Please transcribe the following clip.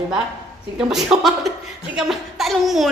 Di ba? Singkamas kamatis. Singkamas, talong muna.